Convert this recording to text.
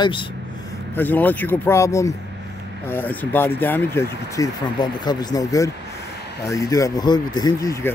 Has an electrical problem and some body damage. As you can see, the front bumper cover is no good. You do have a hood with the hinges. You got